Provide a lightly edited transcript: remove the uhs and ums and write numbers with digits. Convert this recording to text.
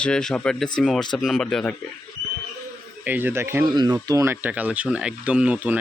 Shop address, imo, WhatsApp number দেওয়া থাকবে। এই যে দেখেন নতুন একটা কালেকশন, একদম নতুন।